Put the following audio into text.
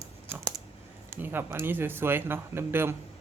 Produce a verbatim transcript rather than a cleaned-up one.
เนาะ นี่ครับ อันนี้สวยๆเนาะเดิมๆ